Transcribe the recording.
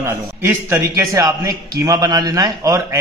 बना लूंगा। इस तरीके से आपने कीमा बना लेना है और।